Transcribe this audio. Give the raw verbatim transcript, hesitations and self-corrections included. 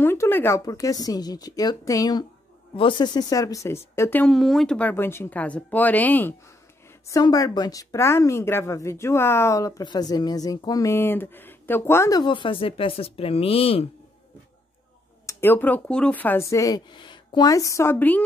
Muito legal, porque assim, gente, eu tenho, vou ser sincera pra vocês, eu tenho muito barbante em casa, porém, são barbantes pra mim gravar videoaula, pra fazer minhas encomendas. Então, quando eu vou fazer peças pra mim, eu procuro fazer com as sobrinhas.